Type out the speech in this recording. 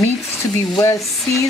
Meats to be well seasoned.